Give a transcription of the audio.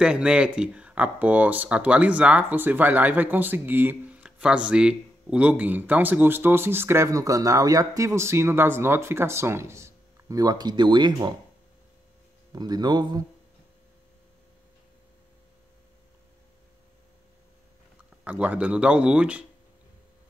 Internet. Após atualizar, você vai lá e vai conseguir fazer o login. Então, se gostou, se inscreve no canal e ativa o sino das notificações. O meu aqui deu erro, ó. Vamos de novo. Aguardando o download.